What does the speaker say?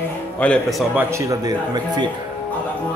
Olha aí, pessoal, a batida dele, como é que fica.